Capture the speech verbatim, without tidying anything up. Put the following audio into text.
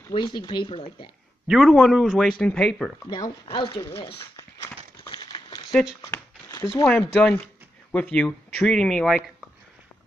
Wasting paper like that. You're the one who was wasting paper. No, I was doing this. Stitch, this is why I'm done with you treating me like